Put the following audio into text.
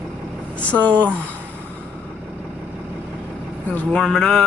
So it was warming up.